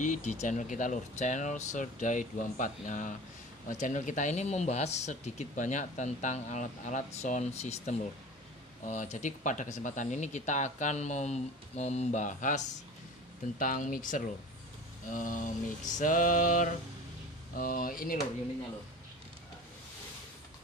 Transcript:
Di channel kita lur, channel Serdai 24. Nah, channel kita ini membahas sedikit banyak tentang alat-alat sound system lur. Jadi pada kesempatan ini kita akan membahas tentang mixer lur. Mixer ini lur unitnya lur.